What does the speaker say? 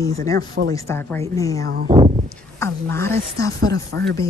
And they're fully stocked right now. A lot of stuff for the fur babies.